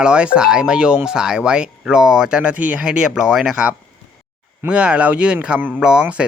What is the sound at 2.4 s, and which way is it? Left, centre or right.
Speech, right.